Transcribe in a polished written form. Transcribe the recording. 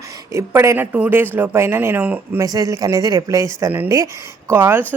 ఎప్పుడైనా 2 డేస్ లోపైనా నేను మెసేజ్లకి అనేది రిప్లై ఇస్తానండి. కాల్స్.